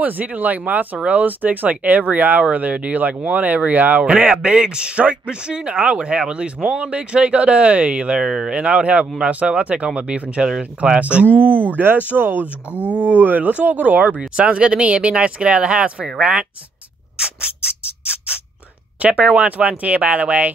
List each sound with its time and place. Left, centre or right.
0.0 s speech: right
10.4 s speech: centre
11.0 s speech: right
11.4 s speech: right
12.9 s speech: right
17.2 s mechanisms: right
18.9 s speech: right